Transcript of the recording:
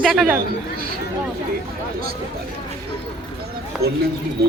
দেখা যাবে না। মন্দিরে বুঝতে পারে। কন্যাগুলি।